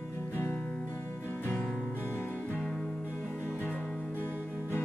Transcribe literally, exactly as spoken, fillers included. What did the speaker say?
(no speech)